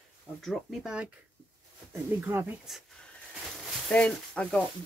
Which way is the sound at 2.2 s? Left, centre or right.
Right.